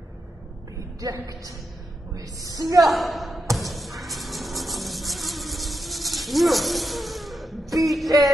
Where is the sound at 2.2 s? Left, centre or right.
Right.